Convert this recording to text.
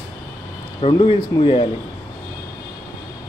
రెండు wheels move చేయాలి.